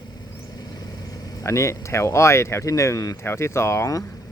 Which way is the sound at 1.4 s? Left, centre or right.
Left.